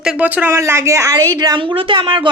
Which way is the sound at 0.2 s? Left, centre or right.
Right.